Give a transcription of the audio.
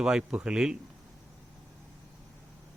வாய்ப்புகளில்.